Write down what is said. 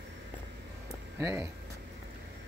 Hey.